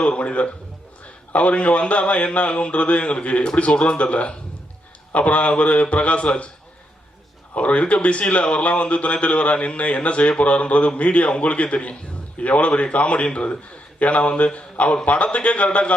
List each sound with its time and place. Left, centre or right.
0.0 s speech: left
7.5 s a man's voice: left